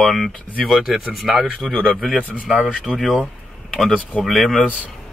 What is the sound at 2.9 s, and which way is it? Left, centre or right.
Speech, centre.